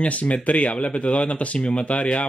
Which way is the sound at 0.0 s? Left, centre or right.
Left.